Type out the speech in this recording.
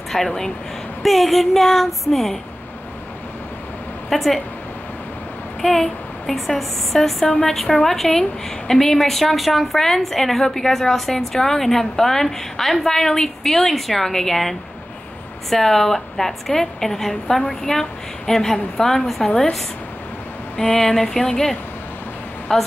Titling, big announcement. That's it. Okay. Thanks so, so, so much for watching and being my strong, strong friends. And I hope you guys are all staying strong and having fun. I'm finally feeling strong again. So that's good. And I'm having fun working out and I'm having fun with my lifts and they're feeling good. I was